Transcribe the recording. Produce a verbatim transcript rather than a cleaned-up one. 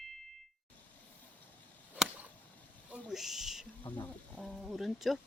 방향. 어, 오른쪽.